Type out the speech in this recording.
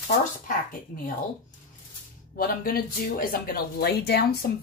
First packet meal. What I'm going to do is I'm going to lay down some